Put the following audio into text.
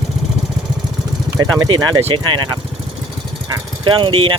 ไฟต่ำไม่ติดนะ เดี๋ยวเช็คให้นะครับ อ่ะเครื่องดีนะ